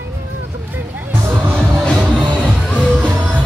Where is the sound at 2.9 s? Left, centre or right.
Right.